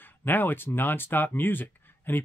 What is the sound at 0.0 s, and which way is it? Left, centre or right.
Speech, left.